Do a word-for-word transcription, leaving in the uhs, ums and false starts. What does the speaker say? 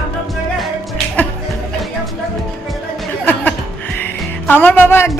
আমার বাবা একদম।